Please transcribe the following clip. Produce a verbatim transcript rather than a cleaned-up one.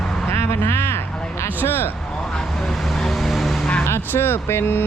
ห้าพันห้า Archer อ๋อ Archer Archer เป็น